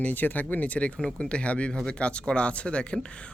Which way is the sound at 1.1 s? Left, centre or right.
Left.